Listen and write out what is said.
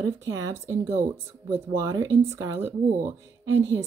Of calves and goats with water and scarlet wool, and his